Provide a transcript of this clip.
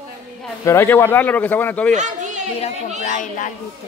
Pero hay que guardarla porque está buena todavía. Voy a ir a comprar el árbitro.